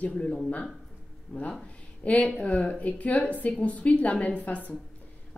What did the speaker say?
Dire le lendemain, voilà, et que c'est construit de la même façon.